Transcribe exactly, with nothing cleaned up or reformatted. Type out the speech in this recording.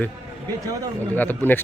आता नेक्स्ट.